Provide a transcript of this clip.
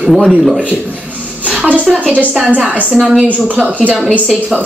Why do you like it? I just feel like it just stands out. It's an unusual clock. You don't really see clocks.